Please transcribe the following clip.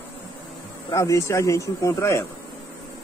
Para ver se a gente encontra ela.